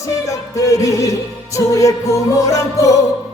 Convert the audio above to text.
시작되리. 주의 꿈을 안고.